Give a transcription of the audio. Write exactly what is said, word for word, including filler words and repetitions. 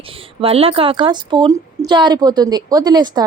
వల్ల కాక స్పూన్ జారిపోతుంది, వదిలేస్తాడు.